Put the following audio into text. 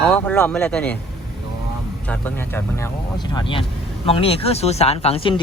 อ๋อ เพิ่นล้อมไว้แล้วตัวนี้ ล้อม จอดเบิ่งแหน่ จอดเบิ่งแหน่ โอ้ คิดฮอดเฮือน หม่องนี้คือสุสานฝังสิ้น